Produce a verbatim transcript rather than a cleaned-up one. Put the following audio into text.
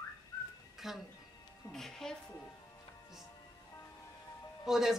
Can come on. Careful. Just... Oh, there's.